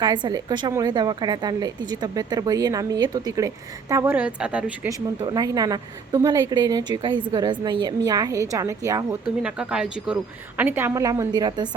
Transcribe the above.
काय झाले, कशामुळे दवाखान्यात आणले, तिची तब्येत तर बरी आहे ना, मी येतो तिकडे. त्यावरच आता ऋषिकेश म्हणतो, नाही नाना, तुम्हाला इकडे येण्याची काहीच गरज नाही आहे, मी आहे, जानकी आहोत, तुम्ही नका काळजी करू. आणि त्या मला मंदिरातच.